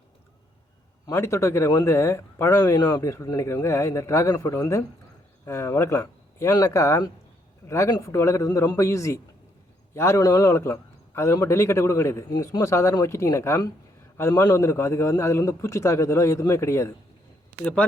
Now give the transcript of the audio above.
மாடி தோட்டம் வைக்கிறவங்க வந்து பழம் வேணும் அப்படின்னு சொல்லிட்டு நினைக்கிறவங்க இந்த ட்ராகன் ஃப்ரூட்டை வந்து வளர்க்கலாம். ஏன்னாக்கா ட்ராகன் ஃப்ரூட் வளர்க்குறது வந்து ரொம்ப ஈஸி. யார் வேணாலும் வளர்க்கலாம். அது ரொம்ப டெலிகேட்டு கூட கிடையாது. நீங்கள் சும்மா சாதாரணமாக வச்சுட்டிங்கனாக்கா அது மாண்டு வந்துருக்கும். அதுக்கு வந்து அதில் வந்து பூச்சி தாக்குதலோ எதுவுமே கிடையாது. இது பாருங்க.